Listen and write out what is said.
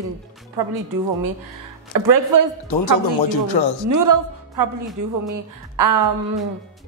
Probably do for me. A breakfast. Don't tell them what you trust. Noodles probably do for me.